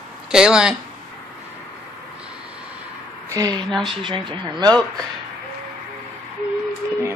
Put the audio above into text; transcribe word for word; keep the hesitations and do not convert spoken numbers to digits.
Kaylin. Okay, now she's drinking her milk.